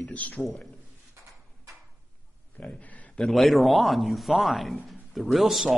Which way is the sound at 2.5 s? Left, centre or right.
Left.